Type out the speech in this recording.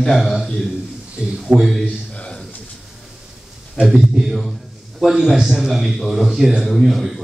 El jueves al Testero cuál iba a ser la metodología de reunión.